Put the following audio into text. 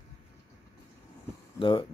The